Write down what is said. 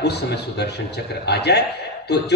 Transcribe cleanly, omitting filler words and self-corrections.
उस समय सुदर्शन चक्र आ जाए तो।